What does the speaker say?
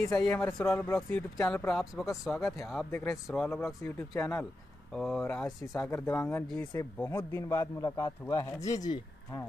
आइए हमारे Surwala blogs YouTube channel पर आप सबका स्वागत है। आप देख रहे हैं सुरवाला blogs YouTube channel और आज शिवसागर देवांगन जी से बहुत दिन बाद मुलाकात हुआ है। जी जी। हाँ।